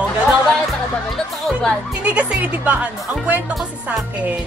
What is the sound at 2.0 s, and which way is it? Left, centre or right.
Speech, right.